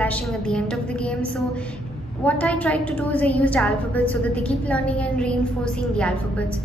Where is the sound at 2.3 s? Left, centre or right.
Centre.